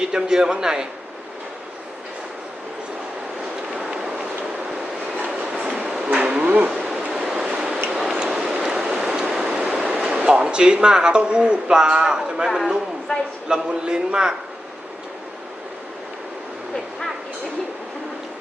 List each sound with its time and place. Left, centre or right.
0.1 s a man's voice: centre
5.1 s train: right
6.1 s a sound: right
7.1 s train: centre
7.9 s tick-tock: centre
8.3 s train: centre
12.5 s a man's voice: centre